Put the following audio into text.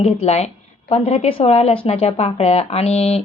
घेतला आहे. 15 ते 16 लसणाच्या पाकळ्या आणि.